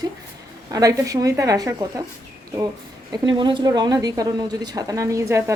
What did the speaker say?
2:30টার সময় তার আসার কথা। তো এখনই মনে হচ্ছিলো রওনা দিই, কারণ ও যদি ছাতা না নিয়ে যায়।